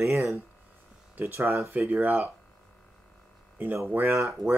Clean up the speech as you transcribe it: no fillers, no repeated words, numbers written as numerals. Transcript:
In to try and figure out, you know, where